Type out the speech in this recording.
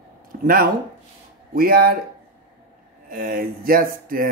Now we are just